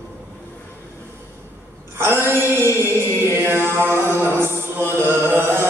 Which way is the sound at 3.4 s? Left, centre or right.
Right.